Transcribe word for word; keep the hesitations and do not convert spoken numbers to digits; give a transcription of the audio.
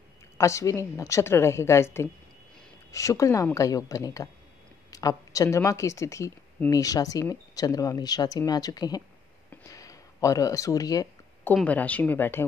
अश्विनी नक्षत्र रहेगा इस दिन। शुक्ल नाम का योग बनेगा। अब चंद्रमा की स्थिति मेष राशि में, चंद्रमा मेष राशि में आ चुके हैं और सूर्य कुंभ राशि में बैठे।